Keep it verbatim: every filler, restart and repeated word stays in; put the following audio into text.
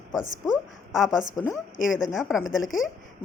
పసుపు. ఆ పసుపును ఈ విధంగా ప్రమిదలకి.